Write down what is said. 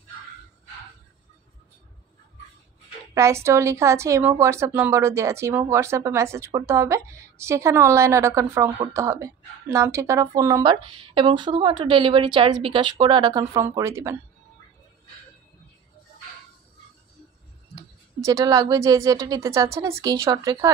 প্রাইসটাও লেখা আছে, ইমো হোয়াটসঅ্যাপ নাম্বারও দেওয়া আছে। ইমো হোয়াটসঅ্যাপে মেসেজ করতে হবে, সেখানে online order confirm করতে হবে। নাম, ঠিকানা, ফোন নাম্বার এবং শুধুমাত্র ডেলিভারি চার্জ বিকাশ করে অর্ডার কনফার্ম করে দিবেন। যেটা লাগবে, যে যেটা নিতে চাচ্ছেন স্ক্রিনশট রেখে।